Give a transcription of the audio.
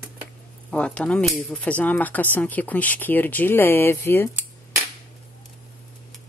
Ó, tá no meio. Vou fazer uma marcação aqui com isqueiro de leve.